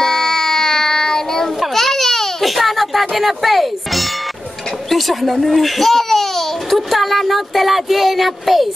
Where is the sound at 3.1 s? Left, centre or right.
Centre.